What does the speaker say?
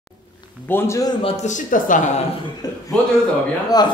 Bonjour 松下さん。 Bonjour, ça va bien?